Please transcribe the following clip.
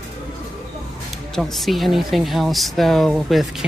Don't see anything else though with